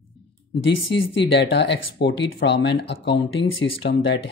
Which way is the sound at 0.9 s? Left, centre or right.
Left.